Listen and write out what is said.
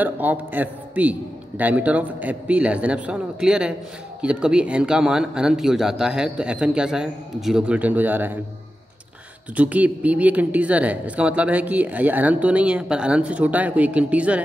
Of f p, diameter of f p less than epsilon। Clear है कि जब कभी एन का मान अनंत की ओर जाता है तो एफ एन कैसा है, जीरो की ओर टेंड हो जा रहा है। तो चूंकि पी भी एक इंटीजर है, इसका मतलब है कि ये अनंत तो नहीं है पर अनंत से छोटा है, कोई एक इंटीजर है।